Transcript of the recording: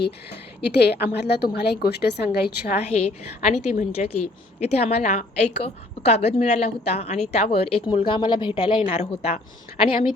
इथे आम्हाला तुम्हाला एक गोष्ट सांगायची आहे आणि ती म्हणजे की इथे आम्हाला एक कागद मिळाला होता आणि त्यावर एक मुलगा आम्हाला भेटायला येणार होता आणि आम्ही.